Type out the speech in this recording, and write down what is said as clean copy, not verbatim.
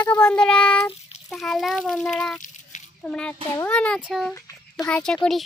দেখো বন্ধুরা, হ্যালো বন্ধুরা, তোমরা কেমন আছো? তো আশা করি।